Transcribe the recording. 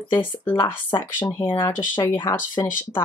This last section here, and I'll just show you how to finish that.